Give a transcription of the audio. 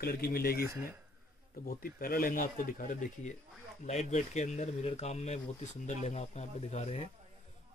Colour की मिलेगी इसमें। तो बहुत ही प्यारा लहंगा आपको दिखा रहे हैं। देखिए लाइट वेट के अंदर मिरर काम में बहुत ही सुंदर लहंगा आपको यहाँ पे दिखा रहे हैं।